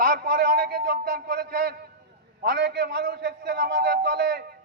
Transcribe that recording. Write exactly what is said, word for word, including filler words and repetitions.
তারপরে অনেকে যোগদান করেছেন, অনেকে মানুষ এসছেন আমাদের দলে।